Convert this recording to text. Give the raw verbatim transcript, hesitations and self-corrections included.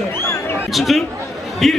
Чыгып.